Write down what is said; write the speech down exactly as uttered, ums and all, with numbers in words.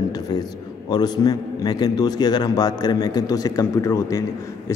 Interface. और उसमें मैकिंतोश की अगर हम बात करें, मैकिंतोश एक कंप्यूटर होते हैं।